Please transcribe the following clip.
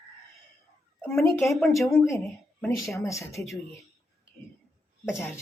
મને ક્યાંય પણ જવું હોય ને, મને શ્યામા સાથે જોઈએ. બજાર.